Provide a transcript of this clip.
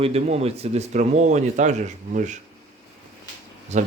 Йдемо, ми цілеспрямовані, так же ж ми ж.